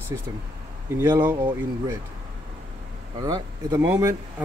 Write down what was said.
System in yellow or in red. All right, at the moment